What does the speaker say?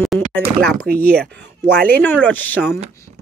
avèk lapriyè. Ou ale nan yon lòt chanm.